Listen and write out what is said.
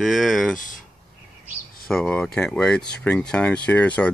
Yes. So I can't wait. Springtime's here. So